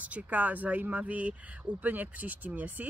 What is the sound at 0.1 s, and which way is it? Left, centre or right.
Speech, right.